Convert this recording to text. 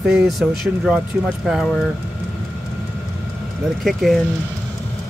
Phase, so it shouldn't draw too much power. Let it kick in.